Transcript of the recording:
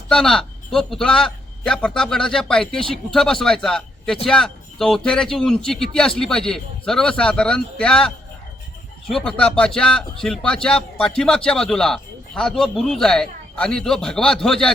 असताना तो पुतळा त्या प्रतापगडाच्या पायथ्याशी कुठं बसवायचा, त्याच्या चौथेऱ्याची उंची किती असली पाहिजे, सर्वसाधारण त्या शिवप्रतापाच्या शिल्पाच्या पाठीमागच्या बाजूला हा जो बुरुज आहे आणि जो भगवा ध्वज आहे.